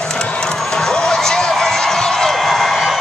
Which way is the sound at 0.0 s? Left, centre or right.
Centre.